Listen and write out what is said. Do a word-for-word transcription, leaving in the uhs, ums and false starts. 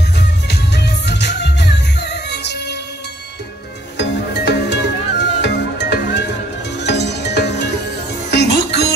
বুকু।